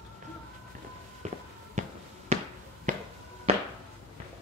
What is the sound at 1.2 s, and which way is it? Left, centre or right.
Walk, right.